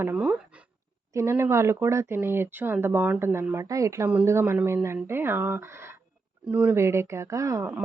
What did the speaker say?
మనము తినని వాళ్ళు కూడా తినేయచ్చు, అంత బాగుంటుందన్నమాట. ఇట్లా ముందుగా మనం ఏంటంటే నూనె వేడెక్కాక.